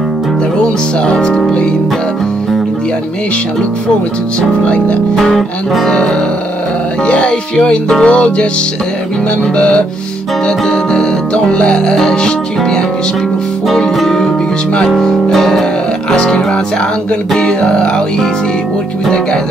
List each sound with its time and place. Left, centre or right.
0.6 s speech: centre
4.4 s speech: left
5.1 s speech: centre
7.1 s speech: left
9.6 s speech: left
10.7 s music: centre
13.7 s music: centre
15.3 s music: centre
16.1 s music: centre
17.4 s speech: centre